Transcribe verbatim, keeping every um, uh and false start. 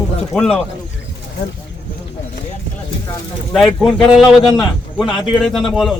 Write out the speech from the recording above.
Phone लावा, direct phone करायला लावा त्यांना. कोण अधिकारी आहे त्यांना बोलाव.